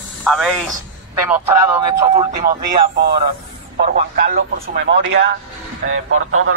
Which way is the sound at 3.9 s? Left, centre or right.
Right.